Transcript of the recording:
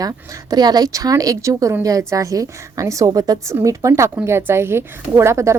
तर यालाही छान एकजीव करून घ्यायचा आहे आणि सोबतच मीठ पण टाकून घ्यायचं आहे. गोडा पदार्थ.